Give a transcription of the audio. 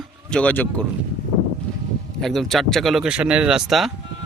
যোগাযোগ করুন। একদম চার চাকা লোকেশনের রাস্তা।